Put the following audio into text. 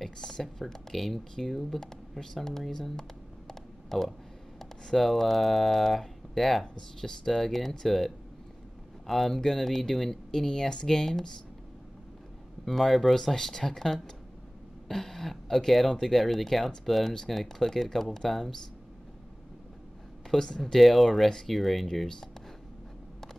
Except for GameCube for some reason. Oh well. So, yeah, let's just get into it. I'm gonna be doing NES games. Mario Bros. Slash Duck Hunt. Okay, I don't think that really counts, but I'm just gonna click it a couple of times. Puss and Dale Rescue Rangers.